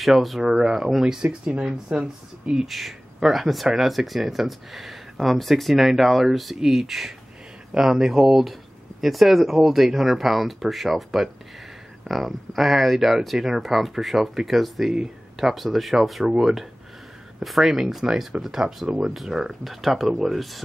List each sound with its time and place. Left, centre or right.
0.0 s speech: centre
1.4 s speech: right
2.6 s speech: centre